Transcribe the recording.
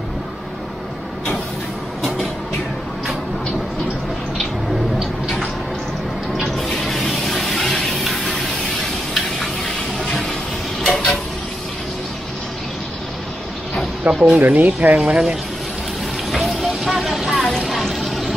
กระพงเดี๋ยวนี้แพงไหมฮะเนี่ย ไม่ทราบราคาเลยค่ะ